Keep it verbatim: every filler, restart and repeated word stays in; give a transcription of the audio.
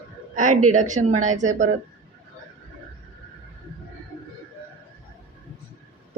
Add deduction म्हणायचं आहे परत.